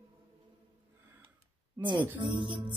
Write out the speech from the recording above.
Ну вот.